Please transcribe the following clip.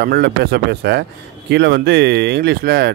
தமிழில் பேச பேச கீழே வந்து இங்கிலீஷில்.